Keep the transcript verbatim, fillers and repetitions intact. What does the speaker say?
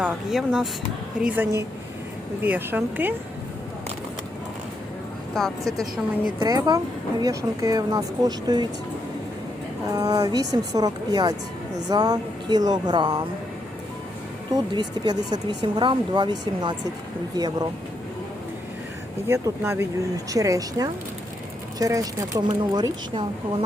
Так, є в нас різані вішанки. Так, це те, що мені треба. Вішанки в нас коштують вісім сорок п'ять за кілограм. Тут двісті п'ятдесят вісім грам, два вісімнадцять євро. Є тут навіть черешня. Черешня то минулорічна, вона